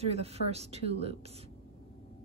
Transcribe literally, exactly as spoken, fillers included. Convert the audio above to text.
Through the first two loops.